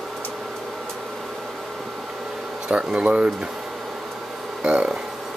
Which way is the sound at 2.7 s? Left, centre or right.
Right.